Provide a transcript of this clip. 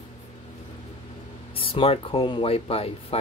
Smarthome Wi-Fi